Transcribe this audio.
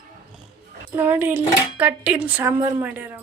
ನೋಡಿ, ಇಲ್ಲಿ ಕಟ್ಟಿನ ಸಾಂಬಾರು ಮಾಡ್ಯಾರ.